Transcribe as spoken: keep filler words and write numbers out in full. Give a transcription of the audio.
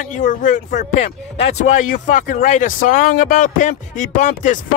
You were rooting for Pimp. That's why you fucking write a song about Pimp. He bumped his